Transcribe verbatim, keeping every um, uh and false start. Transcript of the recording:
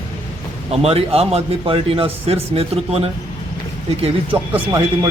અમારી આમ આદમી પાર્ટીના શીર્ષ નેતૃત્વને એક એવી ચોક્કસ માહિતી મળી.